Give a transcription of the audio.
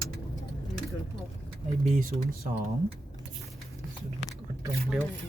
B06 ไอ B02 06ตรงเลี้ยว